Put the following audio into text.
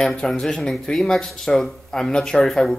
Am transitioning to Emacs, so I'm not sure if I will